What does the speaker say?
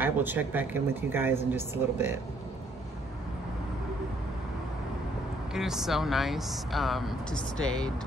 I will check back in with you guys in just a little bit. It is so nice to stay